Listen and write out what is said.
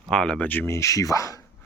Ale będzie mięsiwa.